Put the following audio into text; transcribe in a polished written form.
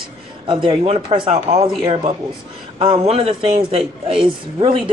of there. You want to press out all the air bubbles. One of the things that is really